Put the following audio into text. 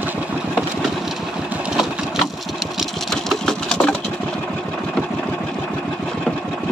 (no speech)